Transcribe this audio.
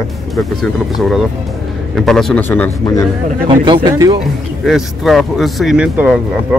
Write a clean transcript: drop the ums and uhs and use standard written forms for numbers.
Del presidente López Obrador en Palacio Nacional mañana. ¿Con qué objetivo? Es seguimiento al trabajo.